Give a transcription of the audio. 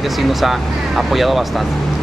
Que sí nos ha apoyado bastante.